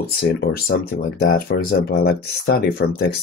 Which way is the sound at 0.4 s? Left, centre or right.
Left.